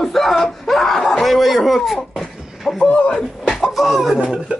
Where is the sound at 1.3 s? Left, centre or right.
Centre.